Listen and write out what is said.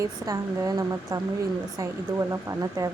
பேசுகிறாங்க. நம்ம தமிழ் இந்த இதுவெல்லாம் பண்ண தேவை.